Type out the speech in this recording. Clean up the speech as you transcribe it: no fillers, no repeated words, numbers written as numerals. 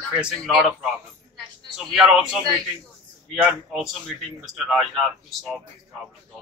Facing a lot of problems. So we are also meeting Mr. Rajnath to solve these problems.